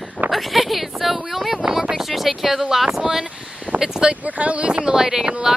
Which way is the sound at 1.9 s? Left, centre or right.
Centre.